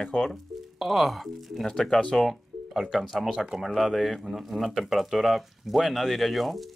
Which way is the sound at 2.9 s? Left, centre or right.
Centre.